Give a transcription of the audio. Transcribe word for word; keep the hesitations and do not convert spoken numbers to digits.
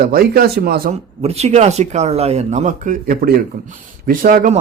வைகாசி மாதம் விருச்சிக ராசிக்காரர்களாய நமக்கு எப்படி இருக்கும்? விசாகம்.